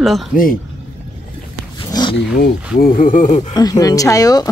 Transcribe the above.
Nè. Nè, ô. Nên trai ô.